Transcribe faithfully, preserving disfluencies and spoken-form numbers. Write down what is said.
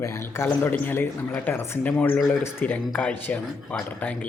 വേനൽക്കാലം തുടങ്ങിയാൽ നമ്മളെ ടെറസിന്റെ മുകളിലുള്ള ഒരു സ്ഥിരം കാഴ്ചയാണ് വാട്ടർ ടാങ്കിൽ.